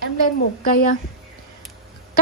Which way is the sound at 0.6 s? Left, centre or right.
Left.